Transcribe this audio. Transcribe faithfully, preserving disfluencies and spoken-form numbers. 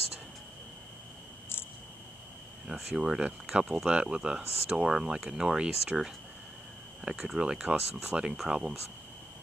You know, if you were to couple that with a storm like a nor'easter, that could really cause some flooding problems.